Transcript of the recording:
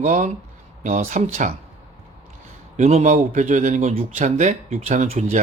건 3차. 요놈하고 곱해줘야 되는 건 6차인데 6차는 존재하지.